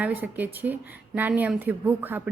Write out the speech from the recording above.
શકીએ છીએ. નાની અમથી ભૂખ આપણી.